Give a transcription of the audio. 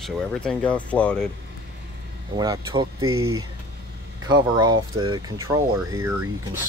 So everything got flooded. And when I took the cover off the controller here, you can